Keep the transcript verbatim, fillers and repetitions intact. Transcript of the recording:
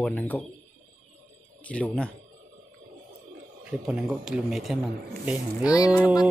Nâng cậu kilo nè, cái bộ nâng cậu km thế mà đây hàng liu.